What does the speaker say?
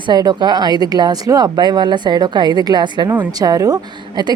Side ఒక 5 గ్లాసులు, అబ్బాయి వాళ్ళ సైడ్ ఒక 5 గ్లాసులను ఉంచారు. అయితే.